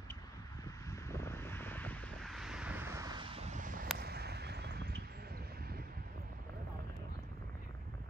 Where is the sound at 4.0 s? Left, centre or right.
Right.